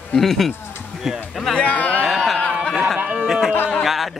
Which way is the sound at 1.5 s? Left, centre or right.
Left.